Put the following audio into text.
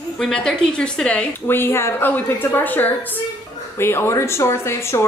We met their teachers today. We picked up our shirts. We ordered shorts. They have shorts.